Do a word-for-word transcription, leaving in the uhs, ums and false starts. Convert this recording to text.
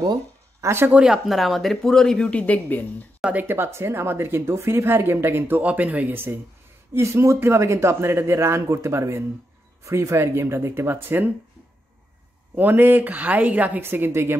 আশা করি আপনারা আমাদের পুরো রিভিউটি দেখবেন। দেখতে পাচ্ছেন আমাদের কিন্তু ফ্রি ফায়ার গেমটা কিন্তু ওপেন হয়ে গেছে। স্মুথলিভাবে কিন্তু আপনারা এটা দিয়ে রান করতে পারবেন। ফ্রি ফায়ার গেমটা দেখতে পাচ্ছেন অনেক হাই গ্রাফিক্সে কিন্তু এই গেম।